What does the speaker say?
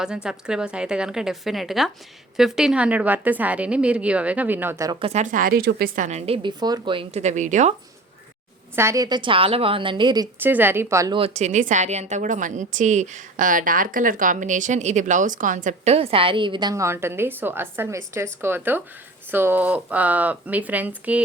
1000 subscribers అయితే కనుక డెఫినెట్గా 1500 వర్త్ శారీని మీరు గివ్ అవేగా విన్ అవుతారు. ఒక్కసారి శారీ చూపిస్తానండి before going to the video. Sari అయితే చాలా బాగుందండి. రిచ్ శారీ పళ్ళు వచ్చింది. శారీ అంతా కూడా మంచి dark colour combination. ఇది బ్లౌజ్ కాన్సెప్ట్. శారీ ఈ విధంగా ఉంటుంది. సో అస్సలు మిస్ చేసుకోవద్దు. సో మీ ఫ్రెండ్స్కి.